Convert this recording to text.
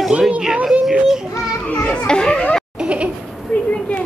We drinking?